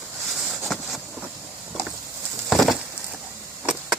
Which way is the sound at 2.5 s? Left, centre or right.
Centre.